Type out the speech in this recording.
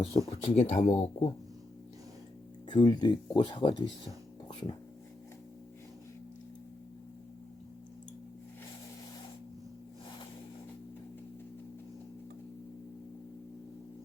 부침개 다 먹었고 귤도 있고 사과도 있어. 복숭아.